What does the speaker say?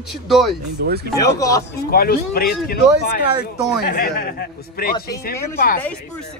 22. Tem dois que eu gosto. Escolhe os pretos que não 22 cartões, velho. Os pretinhos sempre passam. 10%.